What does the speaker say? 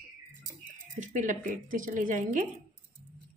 इस पर लपेटते चले जाएंगे।